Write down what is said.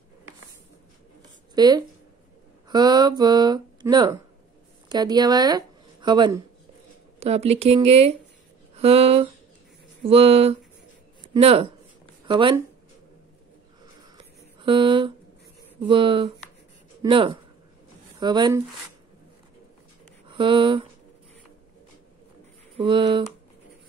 फिर ह व न, क्या दिया हुआ है? हवन। तो आप लिखेंगे ह व न, हवन। ह व न, हवन। ह व।